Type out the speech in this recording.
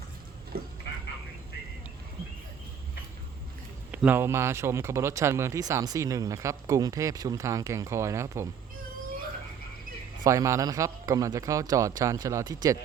เรามาชมขบวนรถชานเมืองที่ 341 นะครับ กรุงเทพชุมทางแก่งคอยนะครับผม ไฟมาแล้วนะครับกำลังจะเข้าจอดชานชาลาที่ 7